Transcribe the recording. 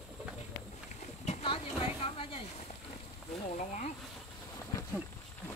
Đó gì vậy con là gì? Đúng rồi, long lắm.